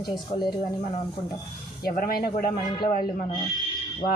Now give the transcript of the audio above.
చేసుకోలేరు అని మనం అనుకుంటాం. ఎవరమైనా కూడా మన ఇంట్లో వాళ్ళు మనం.